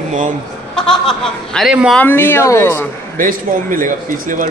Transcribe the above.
Mom. अरे mom नहीं है वो। बेस्ट मॉम मिलेगा। पिछले बार।